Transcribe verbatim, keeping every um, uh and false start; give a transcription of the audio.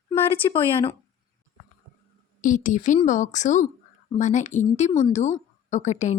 మర్చిపోయాను. ఈ tiffin box మన ఇంటి ముందు ఒక టెంట్.